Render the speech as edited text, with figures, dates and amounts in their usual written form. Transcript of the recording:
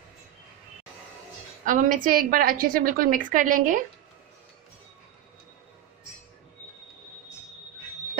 अब हम इसे एक बार अच्छे से बिल्कुल मिक्स कर लेंगे।